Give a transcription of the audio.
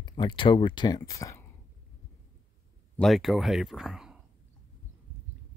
October 10th, Lake O'Haver.